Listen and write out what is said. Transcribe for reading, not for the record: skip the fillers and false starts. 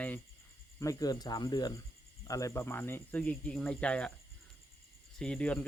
ไม่เกิน 3 เดือนอะไรประมาณนี้ ซึ่งจริงๆในใจอ่ะ 4 เดือน